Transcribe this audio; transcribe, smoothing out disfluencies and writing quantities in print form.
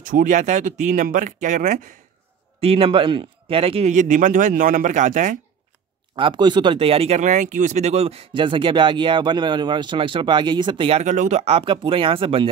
छूट जाता है। तो 3 नंबर क्या कर रहे हैं, 3 नंबर कह रहे हैं कि ये निबंध जो है 9 नंबर का आता है। आपको इसको थोड़ी तैयारी करना है कि उसमें देखो जनसंख्या पे आ गया, वन संरक्षण पर आ गया, ये सब तैयार कर लोगे तो आपका पूरा यहाँ से बन जाएगा।